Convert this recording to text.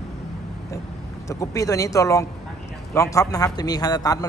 สกูปปี้ตัวนี้ตัวรองท็อปนะครับ จะมีคันสตาร์ทมา